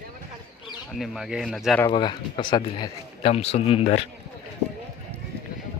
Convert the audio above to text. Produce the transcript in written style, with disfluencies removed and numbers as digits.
आणि मागे नजारा बघा कसा दिला, एकदम सुंदर.